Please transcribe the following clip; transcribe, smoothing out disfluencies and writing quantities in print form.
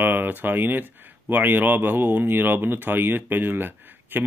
Tayin et. Ve irabehu, onun irabını tayin et, belirle.